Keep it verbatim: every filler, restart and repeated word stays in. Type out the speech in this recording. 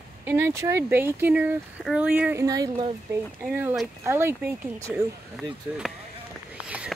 And I tried bacon er- earlier, and I love bacon. And I like I like bacon too. I do too.